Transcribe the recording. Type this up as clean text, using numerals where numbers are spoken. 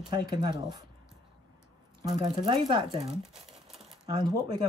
Taken that off. I'm going to lay that down, and what we're going